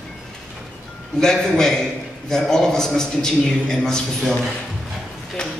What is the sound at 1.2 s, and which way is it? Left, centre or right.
A man's voice, centre.